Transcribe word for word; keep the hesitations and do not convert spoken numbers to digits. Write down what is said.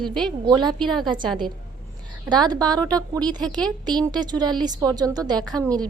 মিলবে গোলাপি রাঙা চাঁদের। রাত বারোটা কুড়ি থেকে তিনটে চুয়াল্লিশ পর্যন্ত দেখা মিলবে।